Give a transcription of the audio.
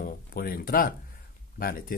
Puede entrar. Vale.